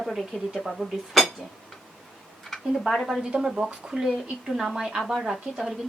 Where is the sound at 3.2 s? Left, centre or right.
Centre.